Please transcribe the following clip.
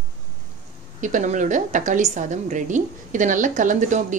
இப்போ நம்மளோட தக்காளி சாதம் ரெடி. இதை நல்லா கலந்துட்டோம்.